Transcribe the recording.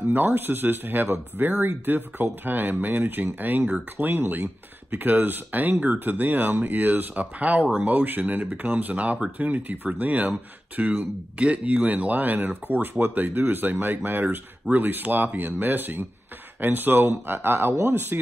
Narcissists have a very difficult time managing anger cleanly because anger to them is a power emotion and it becomes an opportunity for them to get you in line. And of course, what they do is they make matters really sloppy and messy. And so I want to see